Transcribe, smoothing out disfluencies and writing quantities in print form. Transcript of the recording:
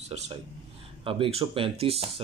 Cerci. अब 135।